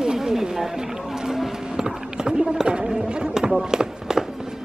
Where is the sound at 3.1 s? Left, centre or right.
Right.